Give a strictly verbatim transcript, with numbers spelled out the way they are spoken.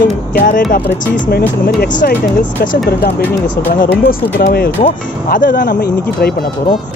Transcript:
Carrot, அப்புறம் cheese minus, இந்த மாதிரி எக்ஸ்ட்ரா ஐட்டங்கள் special bread omelette நீங்கள் சொல்கிறாங்க. ரொம்ப சூப்பராகவே இருக்கும். அதை தான் நம்ம இன்றைக்கி ட்ரை பண்ண போகிறோம்.